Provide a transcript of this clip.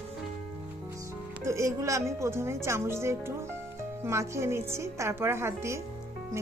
তো এগুলো আমি প্রথমে চামচ দিয়ে একটু মাখিয়ে নিচ্ছি, তারপরে হাত দিয়ে।